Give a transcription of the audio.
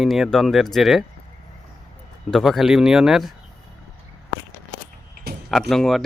নিয়ে দ্বন্দ্বের জেরে ধোপাখালী ইউনিয়নের ৮ নং ওয়ার্ড।